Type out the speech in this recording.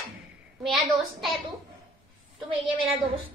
मेरा दोस्त है तू, तू मेरे लिए मेरा दोस्त।